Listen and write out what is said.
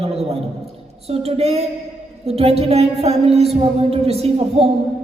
എന്നുള്ളതുമായിരുന്നു. So today, the 29 families who are going to receive a home.